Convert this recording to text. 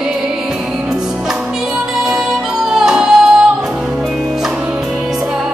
Your name alone, Jesus.